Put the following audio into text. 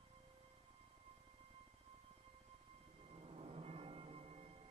(no speech)